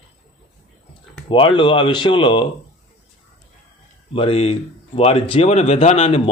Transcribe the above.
వాళ్ళు ఆ విషయంలో మరి వారి జీవన విధానాన్ని.